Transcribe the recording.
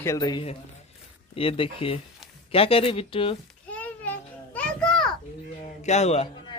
खेल रही है, ये देखिए क्या कर रही बिट्टू, क्या हुआ?